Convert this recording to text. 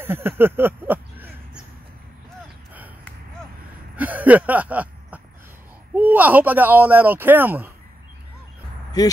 Ooh, I hope I got all that on camera. Here